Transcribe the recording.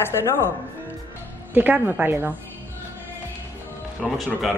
Το εννοώ. Τι κάνουμε πάλι εδώ; Τρώμε ξηροκάρπι.